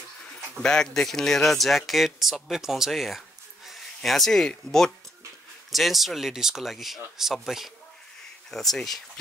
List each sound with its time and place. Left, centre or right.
0.6 s speech: centre
5.7 s speech: centre